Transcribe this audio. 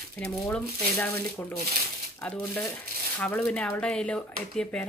പിന്നെ മോളും എഴുതാൻ വേണ്ടി കൊണ്ടുപോകും. അതുകൊണ്ട് അവൾ പിന്നെ അവളുടെ കയ്യിൽ എത്തിയ പേന.